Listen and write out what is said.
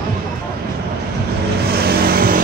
(no speech)